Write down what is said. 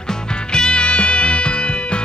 (no speech)